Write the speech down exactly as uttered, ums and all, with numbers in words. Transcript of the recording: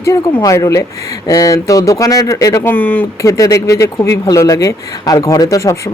যেরকম হয় রোলে। তো দোকানের এরকম খেতে দেখবে যে খুবই ভালো লাগে, আর ঘরে তো সবসময়।